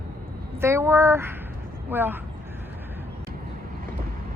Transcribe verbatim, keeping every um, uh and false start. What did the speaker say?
They were, 뭐야.